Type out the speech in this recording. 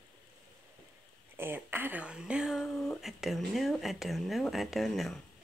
And I don't know, I don't know, I don't know, I don't know.